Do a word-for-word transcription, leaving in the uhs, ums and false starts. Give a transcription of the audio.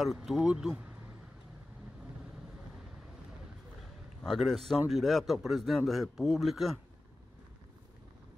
Tudo. Agressão direta ao presidente da República.